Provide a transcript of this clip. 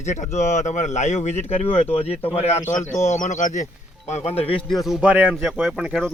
Visit જો તમારે live visit કરવી હોય તો હજી તમારે આ તલ તો માનો કે આજે 15-20 દિવસ ઊભા રહે એમ છે. કોઈ પણ ખેડૂત.